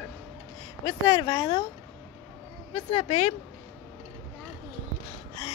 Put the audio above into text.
What's that, Vilo? What's that, babe?